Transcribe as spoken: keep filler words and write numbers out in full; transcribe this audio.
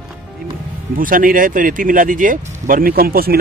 भूसा नहीं रहे तो रेती मिला दीजिए, वर्मी कंपोस्ट मिला।